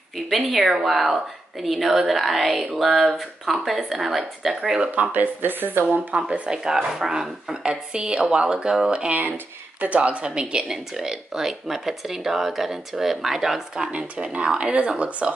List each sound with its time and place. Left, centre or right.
0.5 s speech: centre
5.1 s speech: right
6.3 s speech: centre
9.8 s speech: right; by 13.8 s centre
13.9 s speech: right